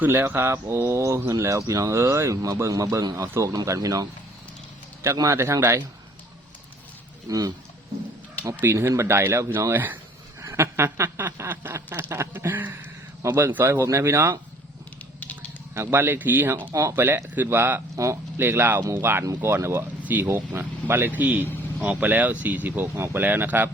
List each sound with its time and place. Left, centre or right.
0.0 s speech: right
5.3 s speech: right
7.3 s speech: right
8.6 s speech: right
9.7 s speech: right
10.4 s speech: right
12.5 s speech: right
15.2 s a sound: centre
15.7 s speech: right
17.9 s speech: right
18.3 s speech: right
20.0 s a sound: right
20.2 s speech: right